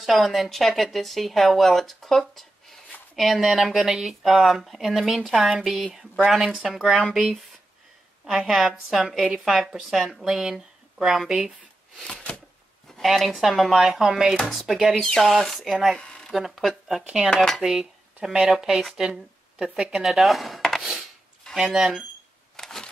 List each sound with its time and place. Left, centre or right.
0.0 s speech: centre
8.3 s speech: centre
12.8 s speech: centre
16.0 s a sound: centre
16.3 s speech: centre
17.3 s dishes: centre
17.6 s dishes: centre
18.5 s speech: centre
21.5 s speech: centre
22.6 s a sound: centre